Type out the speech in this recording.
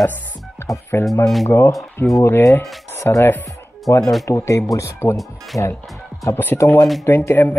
Apple mango puree sa ref, 1 or 2 tablespoon. Yan. Tapos itong 120 ml.